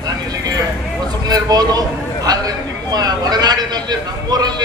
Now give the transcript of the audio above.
ನಾನು ಇಲ್ಲಿಗೆ ಹೊಸಬನಿರ್ಬೋದು, ಆದರೆ ನಿಮ್ಮ ಒಡನಾಡಿನಲ್ಲಿ ನಮ್ಮೂರಲ್ಲಿ.